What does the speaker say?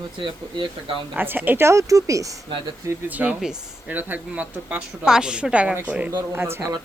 হচ্ছে এই একটা গাউন। আচ্ছা, এটাও টু পিস? না, এটা three piece. Three piece. এটা থাকবে মাত্র 500 টাকা। 500 টাকা করে। সুন্দর। আচ্ছা। কালার।